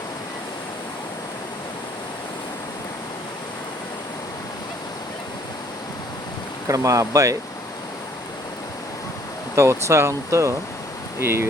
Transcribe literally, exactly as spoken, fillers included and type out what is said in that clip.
ఇక్కడ మా అబ్బాయి ఎంతో ఉత్సాహంతో ఈ.